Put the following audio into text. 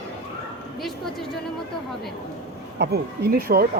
20-25 জনের মতো হবে। আপু, in a short.